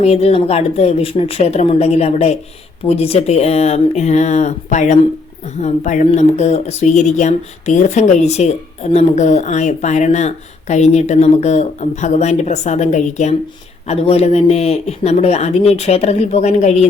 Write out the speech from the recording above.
സമയത്തിൽ നമുക്ക് അടുത്ത് വിഷ്ണു ക്ഷേത്രമുണ്ടെങ്കിൽ അവിടെ പൂജിച്ച പഴം നമുക്ക് സ്വീകരിക്കാം. തീർത്ഥം കഴിച്ച് നമുക്ക് ആ പാരണ കഴിഞ്ഞിട്ട് നമുക്ക് ഭഗവാന്റെ പ്രസാദം കഴിക്കാം. അതുപോലെ തന്നെ നമ്മുടെ അതിന് ക്ഷേത്രത്തിൽ പോകാൻ കഴിയുന്ന.